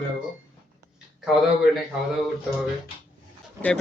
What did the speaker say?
যাবো। খাওয়া দাওয়া করে নাই, খাওয়া দাওয়া করতে হবে।